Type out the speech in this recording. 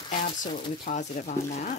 Absolutely positive on that.